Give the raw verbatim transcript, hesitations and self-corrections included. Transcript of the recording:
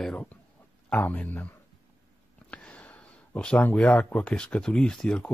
Amen. O sangue e acqua che scaturisti dal cuore.